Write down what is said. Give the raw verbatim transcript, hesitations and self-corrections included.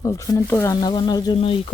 ওখানে তো রান্না বান্নার জন্য।